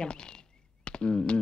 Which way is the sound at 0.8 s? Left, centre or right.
Left.